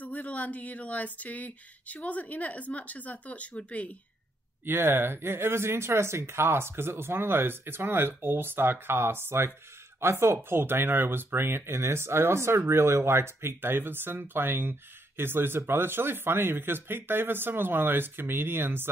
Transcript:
A little underutilized too. She wasn't in it as much as I thought she would be. Yeah, it was an interesting cast because it was one of those. It's one of those all-star casts. Like, I thought Paul Dano was brilliant in this. I also really liked Pete Davidson playing his loser brother. It's really funny because Pete Davidson was one of those comedians.